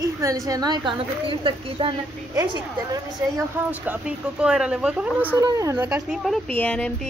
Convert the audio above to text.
Ihmeelliseen aikaan otettiin yhtäkkiä tänne esittelyyn, niin se ei ole hauskaa pikkukoiralle. Voiko hän olla hän on niin paljon pienempi.